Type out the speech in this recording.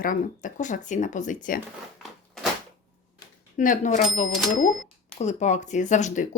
Грамів. Також акційна позиція. Неодноразово беру, коли по акції, завжди.